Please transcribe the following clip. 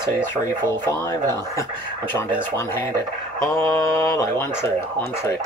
2, 3, 4, 5. I'm trying to do this one-handed. Hello, 1, 2, 1, 2.